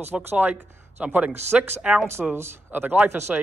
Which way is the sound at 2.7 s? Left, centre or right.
Right.